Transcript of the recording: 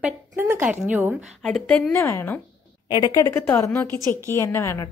പെട്ടെന്ന് കരിഞ്ഞു പോവും. അടുത്ത് തന്നെ വേണം. ഇടയ്ക്കിടയ്ക്ക് തുറന്നു നോക്കി ചെക്ക് ചെയ്യാൻ തന്നെ വേണം.